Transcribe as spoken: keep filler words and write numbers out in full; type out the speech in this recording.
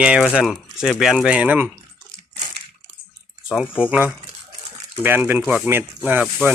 ไงว่าซั่นซื้อแบนไปให้นำ สองปุกเนาะ แบนเป็นพวกเม็ดนะครับ